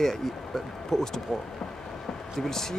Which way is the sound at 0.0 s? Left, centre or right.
Centre.